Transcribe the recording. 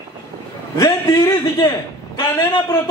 Δεν τηρήθηκε κανένα πρωτόκολλο.